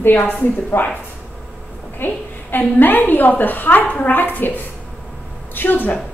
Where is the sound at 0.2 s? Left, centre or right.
Left.